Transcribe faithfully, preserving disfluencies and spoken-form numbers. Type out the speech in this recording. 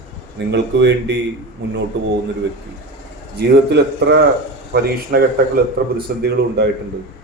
നിങ്ങൾക്ക് വേണ്ടി മുന്നോട്ട് പോകുന്നൊരു വ്യക്തി. ജീവിതത്തിൽ എത്ര പരീക്ഷണഘട്ടങ്ങൾ, എത്ര പ്രതിസന്ധികളും ഉണ്ടായിട്ടുണ്ട്.